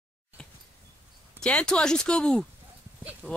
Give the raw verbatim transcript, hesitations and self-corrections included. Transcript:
Tiens-toi jusqu'au bout.